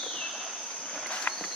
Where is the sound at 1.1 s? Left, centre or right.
Left.